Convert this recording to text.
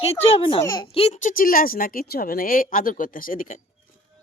কিচ্ছু হবে না, কিচ্ছু চিল্লাস না, কিচ্ছু হবে না। এই আদর করতে আস, এদিকে।